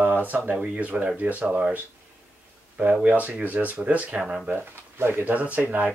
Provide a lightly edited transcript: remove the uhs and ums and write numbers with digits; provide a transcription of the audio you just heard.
Something that we use with our DSLRs. But we also use this with this camera. But look, it doesn't say Nikon.